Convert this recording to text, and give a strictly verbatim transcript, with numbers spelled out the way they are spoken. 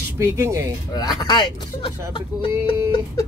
Speaking eh. Right. Sabi ko eh.